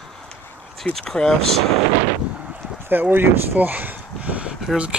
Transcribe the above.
Teach crafts that were useful. Here's a